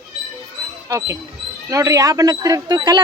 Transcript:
Okay, ನೋಡ್ರಿ, ಯಾವ ಬಣ್ಣಕ್ಕೆ ತಿರುಗ್ತು ಕಲರ್.